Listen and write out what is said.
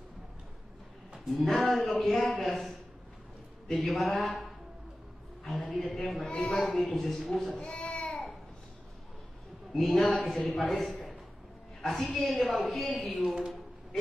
Nada de lo que hagas te llevará a la vida eterna. Es más, ni tus excusas, ni nada que se le parezca. Así que el Evangelio.